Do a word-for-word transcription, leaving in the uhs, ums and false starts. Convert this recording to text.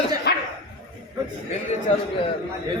चार रुपया।